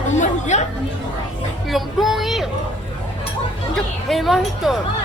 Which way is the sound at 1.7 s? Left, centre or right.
Centre.